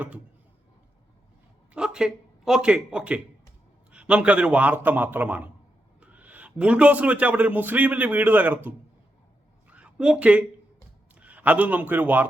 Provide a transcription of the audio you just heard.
Okay okay okay, നമുക്കതൊരു വാർത്ത മാത്രമാണ്. ബുൾഡോസർ വെച്ച് അവിടെ ഒരു മുസ്ലിമിന്റെ വീട് തകർത്തു, ഓക്കെ, അതും നമുക്കൊരു വാർത്ത.